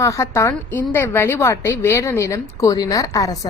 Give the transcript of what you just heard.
தான் இந்த வழிபாட்டை வேடனிடம் கூறினார் அரசர்.